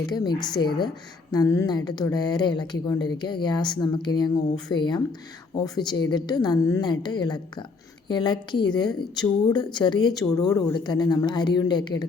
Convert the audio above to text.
Mix ചെയ്ത് നന്നായിട്ട് തുടരെ ഇളക്കിക്കൊണ്ടിരിക്കുക. ഗ്യാസ് നമുക്കിനി അങ്ങ് ഓഫ് ചെയ്യാം. ഓഫ് ചെയ്തിട്ട് നന്നായിട്ട് ഇളക്കുക. ഇളക്കി ഇത് ചെറിയ ചൂടോടുകൂടി തന്നെ നമ്മൾ അരിയുണ്ടയൊക്കെ എടുക്കുക.